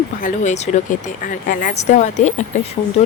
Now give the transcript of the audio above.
ভালো হয়েছিল খেতে। আর এলাচ দেওয়াতে একটা সুন্দর।